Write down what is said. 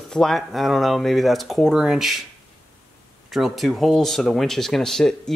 Flat, I don't know, maybe that's 1/4 inch. Drilled 2 holes so the winch is going to sit